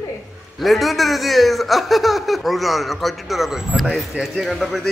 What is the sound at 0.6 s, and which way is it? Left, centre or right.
A man's voice, centre.